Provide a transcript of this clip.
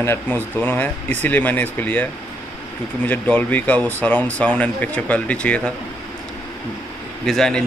Atmos दोनों है, इसीलिए मैंने इसको लिया है क्योंकि मुझे डॉल्बी का वो surround sound and picture quality चाहिए था। Design in.